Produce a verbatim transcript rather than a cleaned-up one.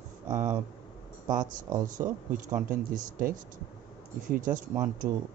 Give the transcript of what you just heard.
uh, paths also which contain this text. If you just want to